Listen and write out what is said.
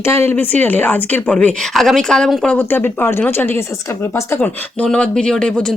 LLB সিরিয়ালের আজকের পর্বে। আগামীকাল এবং পরবর্তী আপডেট পাওয়ার জন্য চ্যানেলটিকে সাবস্ক্রাইব করে পাশে থাকুন। ধন্যবাদ, ভিডিওটা এই পর্যন্ত।